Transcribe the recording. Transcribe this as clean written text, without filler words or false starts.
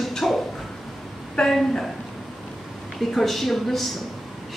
To talk, phone her, because she'll listen.